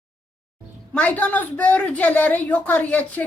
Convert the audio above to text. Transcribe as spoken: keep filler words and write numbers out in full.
Maydanoz börülceleri yukarıya çek.